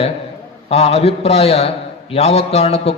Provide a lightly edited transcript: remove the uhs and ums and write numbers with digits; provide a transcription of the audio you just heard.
ಆ ಅಭಿಪ್ರಾಯ ಯಾವ ಕಾರಣಕ್ಕೂ.